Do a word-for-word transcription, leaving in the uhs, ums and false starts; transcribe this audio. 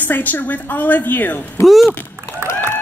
Legislature with all of you. Woo!